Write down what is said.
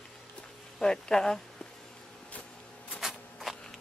But